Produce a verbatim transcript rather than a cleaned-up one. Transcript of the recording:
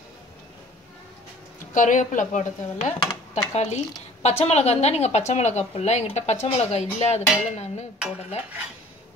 கருவேப்பிலை போட தேவையில்ல. தக்காளி, பச்சை மிளகா இருந்தால் நீங்கள் பச்சை மிளகா போடலாம். என்கிட்ட பச்சை மிளகா இல்லை, அதனால நான் போடலை.